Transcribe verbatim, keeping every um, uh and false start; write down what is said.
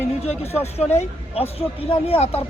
নিজে কিছু অস্ত্র নেই, অস্ত্র কিনা নিয়ে তারপর।